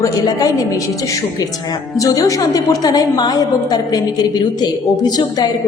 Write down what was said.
এলাকায় নেমে এসেছে শোকের ছায়া। যদিও শান্তিপুর থানায় মা এবং তার প্রেমিকের বিরুদ্ধে অভিযোগ দায়ের।